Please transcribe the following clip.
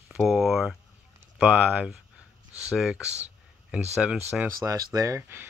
4, 5, 6, and 7 Sandslash there.